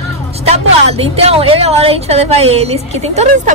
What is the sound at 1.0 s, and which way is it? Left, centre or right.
A woman's voice, centre.